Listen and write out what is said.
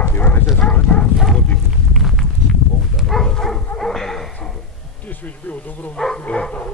I on je sad Ti si već bio u Dubrovniku.